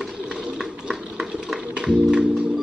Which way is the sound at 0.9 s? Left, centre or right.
Centre.